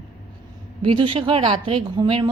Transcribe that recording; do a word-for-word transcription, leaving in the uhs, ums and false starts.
বিধুশেখর রাত্রে ঘুমের।